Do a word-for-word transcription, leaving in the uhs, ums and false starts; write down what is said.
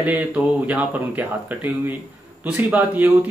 पहले तो यहाँ पर उनके हाथ कटे हुए हैं। दूसरी बात ये होती।